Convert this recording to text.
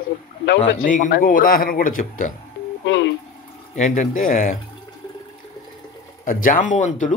Doubt. నీకు ఇంకో ఉదాహరణ కూడా చెప్తాను. ఏంటంటే జాంబవంతుడు.